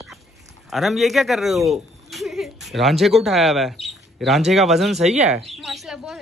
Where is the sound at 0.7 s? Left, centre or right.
Centre.